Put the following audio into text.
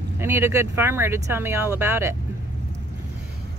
I need a good farmer to tell me all about it.